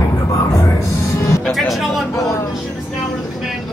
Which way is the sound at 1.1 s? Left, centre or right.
Left.